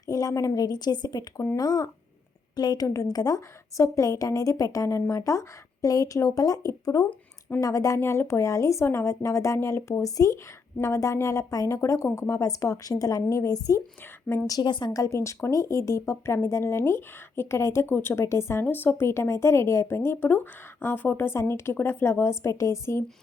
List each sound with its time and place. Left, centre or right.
0.0 s speech: left
2.6 s a woman's voice: left
2.8 s a woman's voice: left
7.9 s a woman's voice: left
14.5 s a woman's voice: left
15.0 s a woman's voice: left
18.7 s speech: left
20.0 s speech: left